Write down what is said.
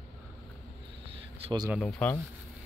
सजना दंफां।